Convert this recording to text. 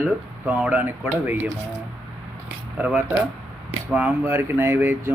తోమడానికి కూడా వెయ్యము. తర్వాత స్వామివారికి నైవేద్యం.